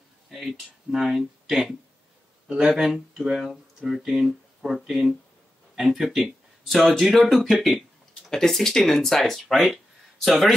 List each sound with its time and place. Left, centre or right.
0.3 s speech: centre
2.4 s speech: centre
2.7 s a man's voice: centre